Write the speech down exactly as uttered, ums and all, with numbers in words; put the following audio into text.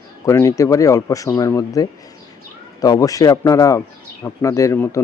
করে নিতে পারি অল্প সময়ের মধ্যে। তো অবশ্যই আপনারা আপনাদের মতন।